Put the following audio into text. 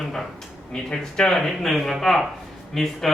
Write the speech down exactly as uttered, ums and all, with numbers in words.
แบบมี texture นิดนึง แล้วก็มี skirt.